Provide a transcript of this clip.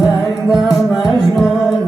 Venga Mecnun.